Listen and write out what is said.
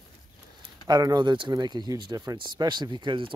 I don't know that it's going to make a huge difference, especially because it's